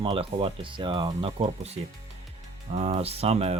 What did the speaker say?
Мали ховатися на корпусі саме.